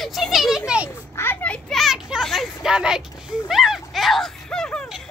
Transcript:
She's eating me! On my back, not my stomach. Ew.